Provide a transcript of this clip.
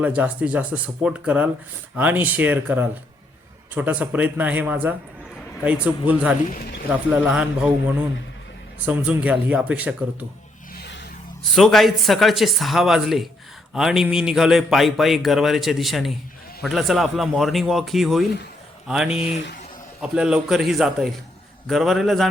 जास्तीत जास्त सपोर्ट कराल आणि शेअर कराल. छोटासा प्रयत्न आहे माझा. काही चूक भूल झाली तर आपला लहान भाऊ म्हणून समजून घ्याल ही अपेक्षा करतो. सो गाईज, सकाळचे 6 वाजले आणि मी निघालो आहे पायी पायी गरवारेच्या दिशेने. म्हटलं चला, आपला मॉर्निंग वॉक ही होईल आणि आपल्याला लवकरही जाता येईल गरवारेला.